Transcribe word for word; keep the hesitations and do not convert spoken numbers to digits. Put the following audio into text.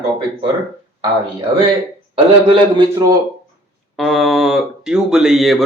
Topic પર આવીએ. હવે અલગ અલગ મિત્રો ટ્યુબ લઈએ.